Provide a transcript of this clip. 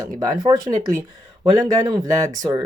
Iba. Unfortunately, walang ganong vlogs or